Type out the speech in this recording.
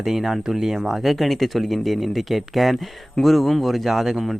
நான் துல்லியமாக கணித்து சொல்கின்றேன் என்று கேட்க, குருவும் ஒரு ஜாதகம்.